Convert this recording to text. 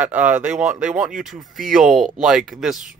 They want you to feel like this.